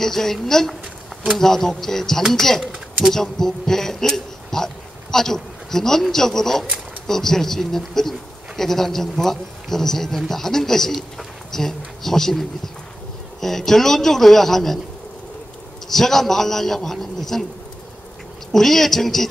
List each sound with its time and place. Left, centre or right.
0.0 s a man's voice: centre
15.9 s a man's voice: centre
18.5 s a man's voice: centre